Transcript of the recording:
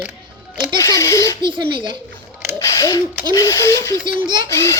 এটা চাপ দিলে পিছনে যায়, এমন করলে পিছনে যায়, এমন।